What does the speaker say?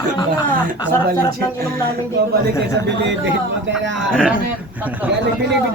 Sarap-sarap ng inom namin dito. Babalik kayo sa Bilibid. Puta na. Galing Bilibid.